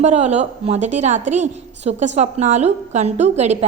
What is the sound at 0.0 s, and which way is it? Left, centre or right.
A woman's voice, right.